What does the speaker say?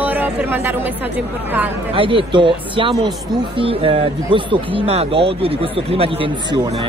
Per mandare un messaggio importante. Hai detto siamo stufi di questo clima d'odio, di questo clima di tensione.